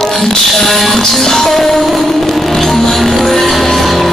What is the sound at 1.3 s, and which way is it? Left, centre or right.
Music, centre.